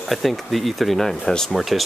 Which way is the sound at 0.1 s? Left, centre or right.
Centre.